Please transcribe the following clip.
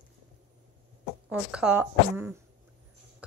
Or cotton.